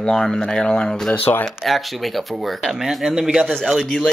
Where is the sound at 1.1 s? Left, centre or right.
Left.